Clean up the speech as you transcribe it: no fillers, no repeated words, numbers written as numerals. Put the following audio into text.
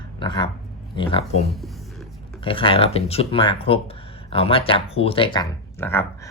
นะครับนี่ครับผม คล้ายๆว่าเป็นชุดมาครบ เอามาจับคู่ใส่กันนะครับ